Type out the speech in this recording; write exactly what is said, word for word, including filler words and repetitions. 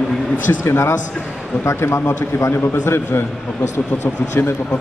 I, i wszystkie naraz, bo takie mamy oczekiwanie wobec ryb, że po prostu to, co wrzucimy, to